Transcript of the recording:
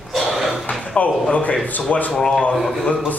Oh, okay, so what's wrong? Okay, let's